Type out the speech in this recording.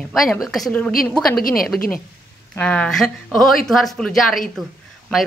Banyak, kasih lurus begini, bukan begini ya, begini. Nah, oh, itu harus 10 jari itu.